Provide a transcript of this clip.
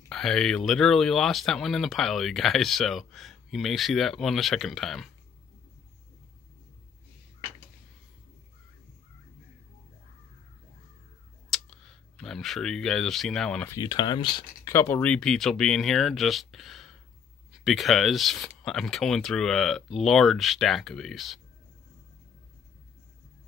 I literally lost that one in the pile, you guys, so you may see that one a second time. I'm sure you guys have seen that one a few times. A couple repeats will be in here just because I'm going through a large stack of these.